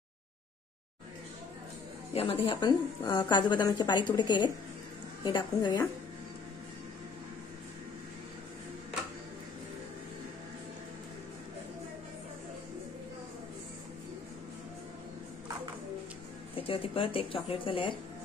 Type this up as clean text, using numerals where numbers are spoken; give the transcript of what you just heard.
यामध्ये आपण काजू बदामाचे बारीक तुकडे केले हे टाकून घेऊया. त्याच्यावरती परत एक चॉकलेटचा लेअर.